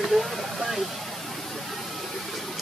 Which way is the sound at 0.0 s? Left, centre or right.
Centre.